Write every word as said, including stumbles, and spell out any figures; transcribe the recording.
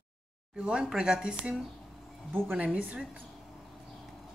Fillojmë pregatisim bukën e misrit.